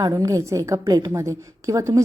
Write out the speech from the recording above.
काढून घ्यायचं एका प्लेटमध्ये किंवा तुम्ही.